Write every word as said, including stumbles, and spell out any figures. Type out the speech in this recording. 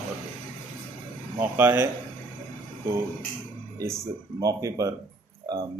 और मौका है तो इस मौके पर।